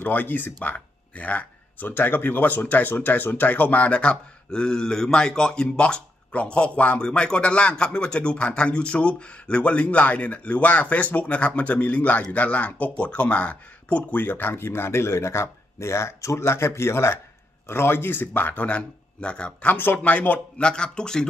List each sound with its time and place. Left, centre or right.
0.0 s speech: left
14.2 s speech: left
20.5 s speech: centre